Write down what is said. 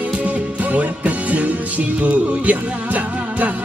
보약 같은 친구야. 자, 자.